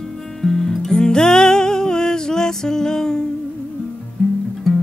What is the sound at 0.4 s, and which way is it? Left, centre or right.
Music, centre.